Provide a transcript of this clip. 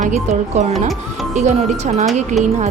ತೊಳ್ಕೊಳ್ಳೋಣ. ಈಗ ನೋಡಿ, ಚೆನ್ನಾಗಿ ಕ್ಲೀನ್.